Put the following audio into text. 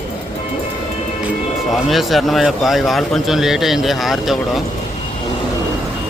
స్వామి శరణమయ్యప్ప. ఇవాళ కొంచెం లేట్ అయింది హారతి ఇవ్వడం.